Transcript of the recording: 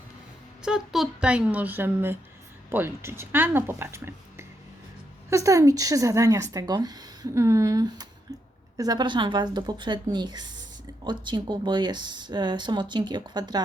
Co tutaj możemy policzyć? A no popatrzmy. Zostały mi trzy zadania z tego. Zapraszam Was do poprzednich odcinków, bo są odcinki o kwadratach.